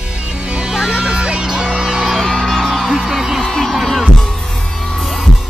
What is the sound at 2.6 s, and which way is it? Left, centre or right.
Music, centre.